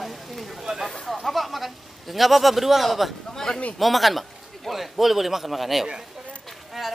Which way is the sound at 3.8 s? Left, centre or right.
Centre.